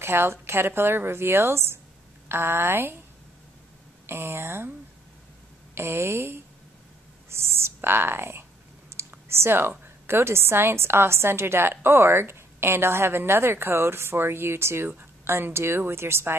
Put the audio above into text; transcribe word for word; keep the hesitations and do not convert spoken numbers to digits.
Cal- caterpillar reveals, I am a spy. So go to science off center dot org and I'll have another code for you to undo with your spy.